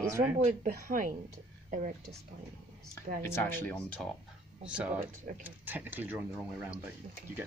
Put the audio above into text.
Is rhomboid behind erector spinae? It's actually on top. On so top of it. Okay. Technically drawn the wrong way around, but you get.